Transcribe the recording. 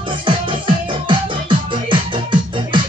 (no speech)